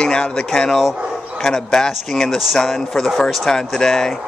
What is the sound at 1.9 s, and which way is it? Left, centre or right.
Speech, centre.